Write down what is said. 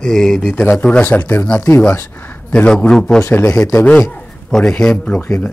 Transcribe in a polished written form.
Literaturas alternativas de los grupos LGTB, por ejemplo, que